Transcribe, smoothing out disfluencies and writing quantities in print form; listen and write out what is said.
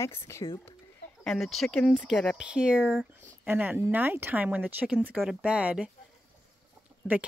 Next coop, and the chickens get up here, and at nighttime when the chickens go to bed, the